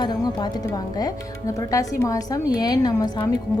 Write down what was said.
பார்த்துட்டு வாங்க. அந்த புரட்டாசி மாதம் ஏன் நம்ம சாமி கும்பிடு.